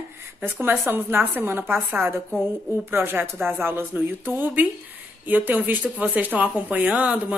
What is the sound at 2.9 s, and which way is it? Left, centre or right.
A woman's voice, right.